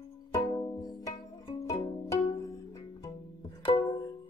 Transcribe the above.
(no speech)